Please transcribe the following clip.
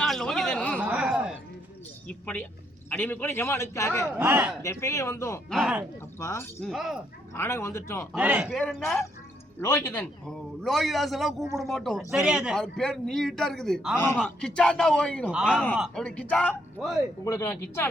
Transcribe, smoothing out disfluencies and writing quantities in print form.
லோகிதன் இப்படி அடிமை கூட ஜமானுக்காக எப்பயே வந்தோம். அப்பா காணக வந்துட்டோம். பேர் என்ன? லோகிதன். லோகிதாஸ் எல்லாம் கூப்பிட மாட்டோம். தெரியாது. அது பேர் நீட்டா இருக்குது. ஆமா. கிச்சான் தான் ஓங்கிடும். ஆமா. எப்படி கிச்சா? உங்களுக்கு நான் கிச்சா.